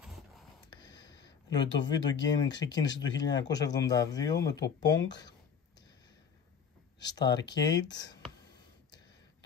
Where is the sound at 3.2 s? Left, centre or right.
Centre.